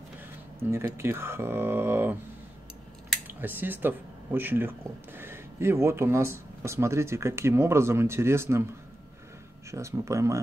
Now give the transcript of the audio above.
Никаких ассистов, очень легко. И вот у нас, посмотрите, каким образом интересным. Сейчас мы поймаем.